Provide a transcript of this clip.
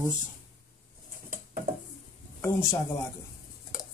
Boom shakalaka.